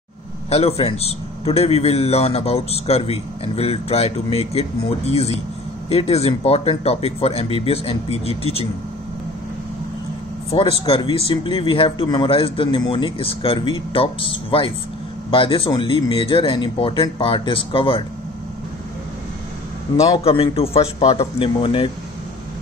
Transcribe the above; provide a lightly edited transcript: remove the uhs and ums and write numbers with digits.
Hello friends, today we will learn about scurvy and will try to make it more easy. It is important topic for MBBS and PG teaching. For scurvy, simply we have to memorize the mnemonic scurvy tops wife. By this only major and important part is covered. Now coming to first part of mnemonic.